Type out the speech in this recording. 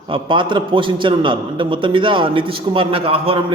పాత్ర పోషించనున్నారు. అంటే మొత్తం మీద నితీష్ కుమార్ నాకు ఆహ్వానం.